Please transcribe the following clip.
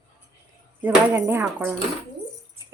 ಇದ್ರೊಳಗೆ ಎಣ್ಣೆ ಹಾಕೊಳ್ಳೋಣ.